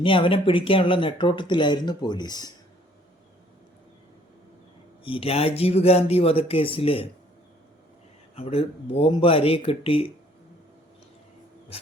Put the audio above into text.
ഇനി അവനെ പിടിക്കാനുള്ള നെട്ടോട്ടത്തിലായിരുന്നു പോലീസ്. ഈ രാജീവ് ഗാന്ധി വധക്കേസിൽ അവിടെ ബോംബ് അരയെ കെട്ടി.